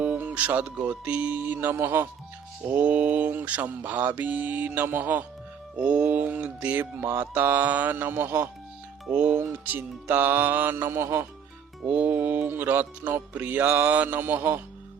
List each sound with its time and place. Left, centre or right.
0.0 s music: right
2.7 s mantra: right
5.7 s mantra: centre
7.2 s music: right
9.1 s mantra: right
9.5 s music: right
11.9 s mantra: right
12.5 s music: right